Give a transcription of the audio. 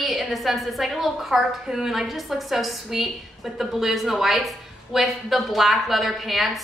In the sense it's like a little cartoon, like just looks so sweet with the blues and the whites with the black leather pants.